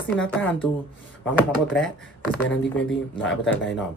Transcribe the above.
Asina tantu. Mama pa potret, despues nan di kuenti, no e potret ai no.